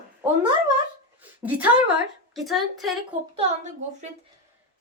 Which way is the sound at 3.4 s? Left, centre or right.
Right.